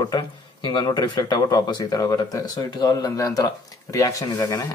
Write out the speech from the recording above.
ಕೊಟ್ಟರೆ ಹಿಂಗೆ ಬಂದ್ಬಿಟ್ಟು ರಿಫ್ಲೆಕ್ಟ್ ಆಗ್ಬಿಟ್ಟು ವಾಪಸ್ ಈ ಥರ ಬರುತ್ತೆ. So it is all ಅಂದರೆ ಒಂಥರ ರಿಯಾಕ್ಷನ್ ಇದಾಗೇನೆ.